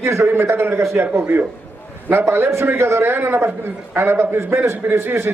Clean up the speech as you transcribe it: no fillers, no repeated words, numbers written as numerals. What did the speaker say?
Ζωή μετά τον εργασιακό βίο. Να παλέψουμε για δωρεάν αναβαθμισμένες υπηρεσίες.